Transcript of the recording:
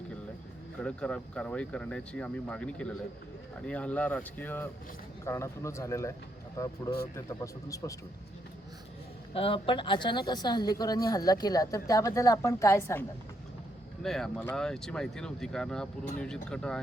केलेलं आहे. कडक कारवाई करण्याची आम्ही मागणी केलेली आहे आणि हा हल्ला राजकीय कारणातूनच झालेला आहे. आता पुढं ते तपासातून स्पष्ट होईल. पण अचानक असा हल्लेखोरांनी हल्ला केला तर त्याबद्दल आपण काय सांगाल? नाही, मला ह्याची माहिती नव्हती, कारण हा पूर्वनियोजित कट.